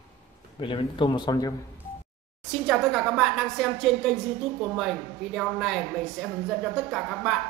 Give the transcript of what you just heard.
Bây giờ mình tô màu son chứ. Xin chào tất cả các bạn đang xem trên kênh YouTube của mình. Video này mình sẽ hướng dẫn cho tất cả các bạn.